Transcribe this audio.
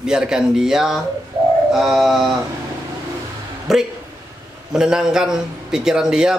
Biarkan dia break, menenangkan pikiran dia.